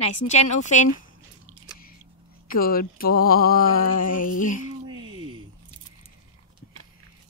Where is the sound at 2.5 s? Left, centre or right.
Left.